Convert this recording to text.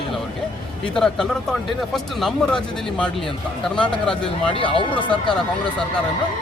ಅವ್ರಿಗೆ ಈ ಥರ ಕಲರಥಾನ್ ಡೇನ ಫಸ್ಟ್ ನಮ್ಮ ರಾಜ್ಯದಲ್ಲಿ ಮಾಡಲಿ ಅಂತ, ಕರ್ನಾಟಕ ರಾಜ್ಯದಲ್ಲಿ ಮಾಡಿ ಅವರ ಸರ್ಕಾರ, ಕಾಂಗ್ರೆಸ್ ಸರ್ಕಾರದಿಂದ.